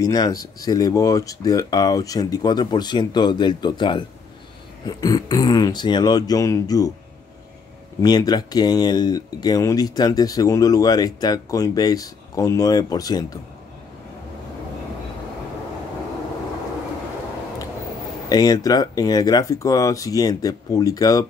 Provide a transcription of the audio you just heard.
Binance se elevó a 84% del total, señaló John Yu, mientras que en un distante segundo lugar está Coinbase con 9%. En el gráfico siguiente, publicado